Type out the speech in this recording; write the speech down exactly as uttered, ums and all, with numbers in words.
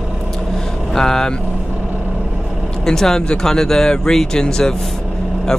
Um, in terms of kind of the regions of, of